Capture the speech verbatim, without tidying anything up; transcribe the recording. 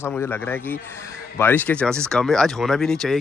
मुझे लग रहा है कि बारिश के चांसेस कम है, आज होना भी नहीं चाहिए।